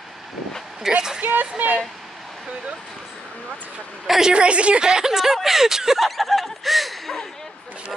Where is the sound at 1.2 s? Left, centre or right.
Right.